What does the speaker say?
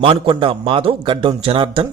Manukonda Madhav, Gaddam Janardhan,